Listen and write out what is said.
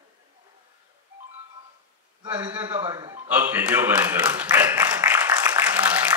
जालें, तांकां बरें. ओके, देव बरें करूं.